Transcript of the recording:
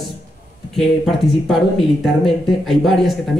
Que participaron militarmente, hay varias que también.